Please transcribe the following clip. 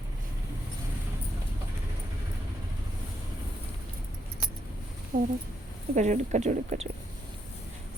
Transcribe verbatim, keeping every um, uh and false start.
ఇక్కడ చూడు, ఇక్కడ చూడు, ఇక్కడ చూడు.